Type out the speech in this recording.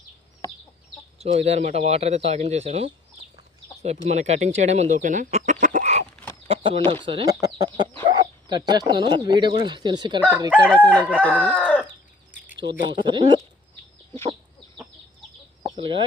So ఇదే అనమాట, water అయితే తాగించేసాను. సో ఇప్పుడు మనం కటింగ్ చేయడం ఉంది, ఓకేనా? చూడండి ఒకసారి కట్ చేస్తున్నాను. వీడియో కూడా నాకు తెలిసి కరెక్ట్ రికార్డ్ అవుతుందో కూడా తెలియదు, చూద్దాం ఒకసారి. అసలుగా.